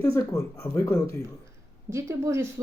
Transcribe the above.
Закон, а виконати його. Діти Божі.